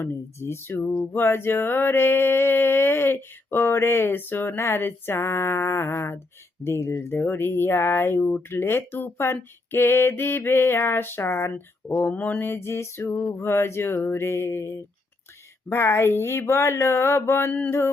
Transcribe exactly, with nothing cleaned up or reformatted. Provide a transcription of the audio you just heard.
যিশু ভজরে ওরে সোনার চাঁদ, দিল দরিয়ায় উঠলে তুফান কে দিবে আসান, ও মন যিশু ভজরে। ভাই বলো বন্ধু।